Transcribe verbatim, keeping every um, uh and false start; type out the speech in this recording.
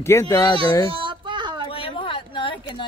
¿Quién te va a creer? Podemos, no, es que no.